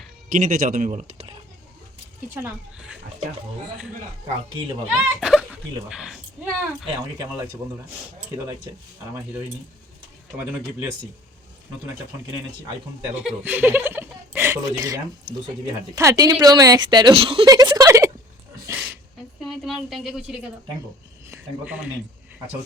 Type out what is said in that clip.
কি নিতে চাও তুমি বলো? তুই ধরে রাখ। কিছু না। আচ্ছা হোক, কি লেবা কি লেবা? না। এই আমাকে কেমন লাগছে বন্ধুরা? খিদে লাগছে। আর আমার হিরোইনি, তোমার জন্য গিফট নিয়ে এসেছি। নতুন একটা ফোন কিনে এনেছি, iPhone 13 pro, 16 GB RAM, 200 GB hard disk. 13 Pro Max, 13 Pro Max করে। তুমি তোমার ট্যাঙ্কে গুছিয়ে রেখে দাও। ট্যাঙ্কো ট্যাঙ্কো তো আমার নেই। আচ্ছা।